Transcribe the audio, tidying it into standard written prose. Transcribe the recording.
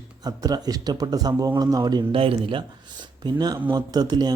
അത്ര ഇഷ്ടപ്പെട്ട സംഭവങ്ങളൊന്നും അവിടെ ഉണ്ടായിരുന്നില്ല. പിന്നെ മൊത്തത്തിൽ.